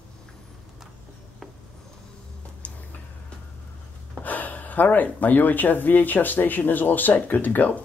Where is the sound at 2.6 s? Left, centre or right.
Left.